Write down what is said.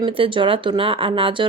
জড়াতো না, আর না।